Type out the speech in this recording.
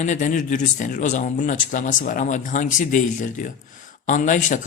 Ne denir? Dürüst denir. O zaman bunun açıklaması var ama hangisi değildir diyor. Anlayışla.